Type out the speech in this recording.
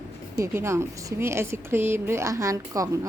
พี่น้องสิมีไอศครีมหรืออาหารกล่องเนาะ.